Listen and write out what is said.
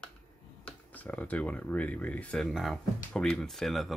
So I do want it really, really thin now. Probably even thinner than